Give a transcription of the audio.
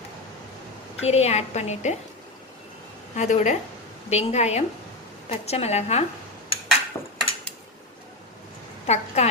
கீரையை ஆட் பண்ணிவிட்டு அதோட வெங்காயம், பச்சை மிளகாய், தக்காளி.